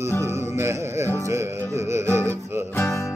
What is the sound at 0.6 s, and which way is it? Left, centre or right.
Music, right.